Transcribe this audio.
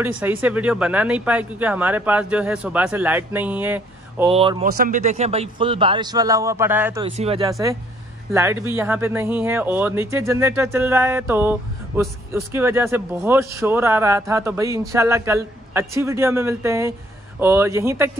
थोड़ी सही से वीडियो बना नहीं पाए क्योंकि हमारे पास जो है सुबह से लाइट नहीं है और मौसम भी देखें भाई फुल बारिश वाला हुआ पड़ा है, तो इसी वजह से लाइट भी यहाँ पे नहीं है और नीचे जनरेटर चल रहा है तो उसकी वजह से बहुत शोर आ रहा था। तो भाई इंशाल्लाह कल अच्छी वीडियो में मिलते हैं और यहीं तक।